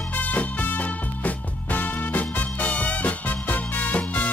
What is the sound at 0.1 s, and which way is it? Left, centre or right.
Music, left.